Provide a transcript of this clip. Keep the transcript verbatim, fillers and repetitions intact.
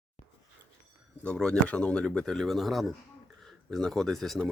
Доброго дня, шановні любителі винограду. Ви знаходитесь на